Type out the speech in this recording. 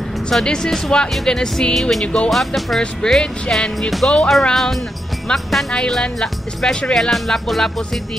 So this is what you're gonna see when you go up the first bridge and you go around Mactan Island, especially around Lapu-Lapu City.